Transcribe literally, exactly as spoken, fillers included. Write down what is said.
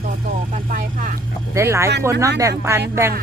ต่อๆกันไปค่ะ หลายๆคนเนาะแบ่งปันแบ่ง